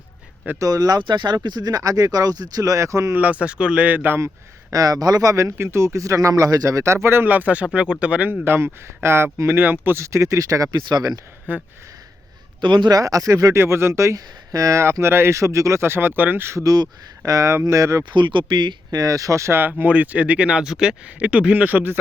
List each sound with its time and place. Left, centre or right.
0.6 s speech: right
3.2 s speech: centre
4.7 s speech: right
8.4 s speech: right
11.5 s speech: right
12.8 s speech: right
13.6 s speech: right
16.6 s speech: right
18.1 s speech: right
19.8 s speech: right